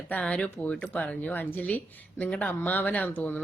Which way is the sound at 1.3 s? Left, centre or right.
Left.